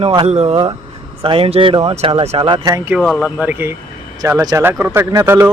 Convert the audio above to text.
వాళ్ళు సాయం చేయడం చాలా చాలా thank you వాళ్ళందరికీ, చాలా చాలా కృతజ్ఞతలు.